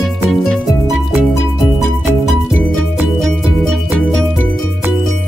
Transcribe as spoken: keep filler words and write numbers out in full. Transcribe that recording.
(no speech)